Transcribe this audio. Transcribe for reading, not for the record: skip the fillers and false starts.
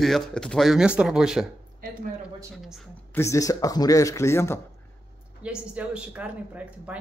Привет, это твое место рабочее? Это мое рабочее место. Ты здесь охмуряешь клиентов? Я здесь делаю шикарные проекты.